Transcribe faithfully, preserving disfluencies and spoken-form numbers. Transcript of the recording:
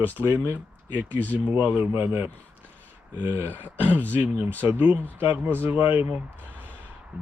Рослини, які зимували в мене е, в зимньому саду, так називаємо.